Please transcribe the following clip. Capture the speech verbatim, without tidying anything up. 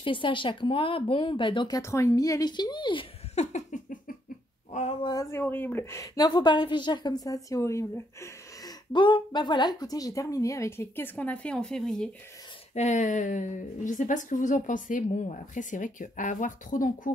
Fais ça chaque mois, bon, bah dans quatre ans et demi, elle est finie. Oh, ouais, c'est horrible. Non, faut pas réfléchir comme ça, c'est horrible. Bon, bah voilà, écoutez, j'ai terminé avec les qu'est-ce qu'on a fait en février. Euh, je sais pas ce que vous en pensez. Bon, après, c'est vrai qu'à avoir trop d'encours,